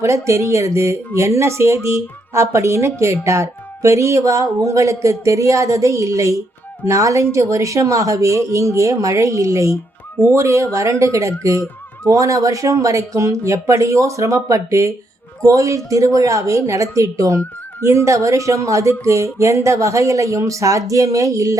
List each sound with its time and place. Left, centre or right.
0.0 s speech: right